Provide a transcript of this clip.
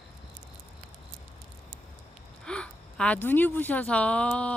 아, 눈이 부셔서.